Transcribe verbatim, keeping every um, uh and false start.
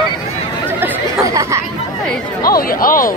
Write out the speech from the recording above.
Oh, yeah. Oh.